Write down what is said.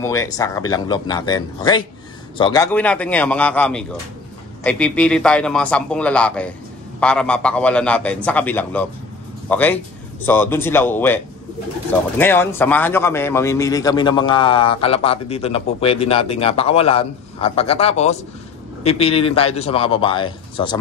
Umuwi sa kabilang loob natin. Okay? So, gagawin natin ngayon, mga kamigo, ay pipili tayo ng mga 10 lalaki para mapakawalan natin sa kabilang loob. Okay? So, dun sila uuwi. So, ngayon, samahan nyo kami, mamimili kami ng mga kalapati dito na po pwede nating pakawalan. At pagkatapos, pipili din tayo dun sa mga babae. So,